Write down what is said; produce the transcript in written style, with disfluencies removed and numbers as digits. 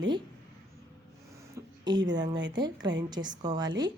ఈ విధంగా అయితే గ్రైండ్ చేసుకోవాలి.